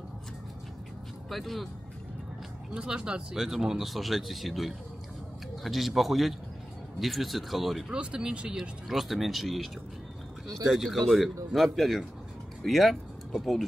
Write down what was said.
Поэтому наслаждаться. Поэтому наслаждайтесь едой. Хотите похудеть? Дефицит калорий. Просто меньше ешьте. Просто меньше ешьте. Считайте калории. Но опять же, я по поводу